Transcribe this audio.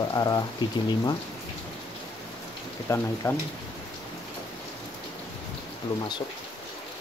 Arah gigi 5 kita naikkan, belum masuk.